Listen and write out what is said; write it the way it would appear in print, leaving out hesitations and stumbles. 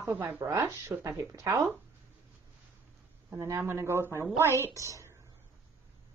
Of my brush with my paper towel. And then now I'm going to go with my white.